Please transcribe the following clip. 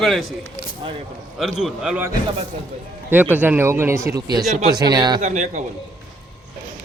79 અર્જુન. હાલો, આ કેટલા બાદ? 1079 રૂપિયા સુપર સીણા. 1051.